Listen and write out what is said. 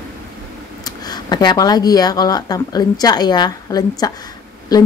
Pakai apa lagi ya kalau lencak ya, lencak.